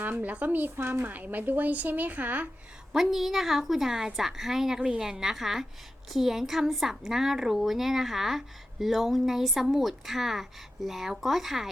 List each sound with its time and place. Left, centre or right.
0.0 s speech: right
2.9 s a woman's voice: centre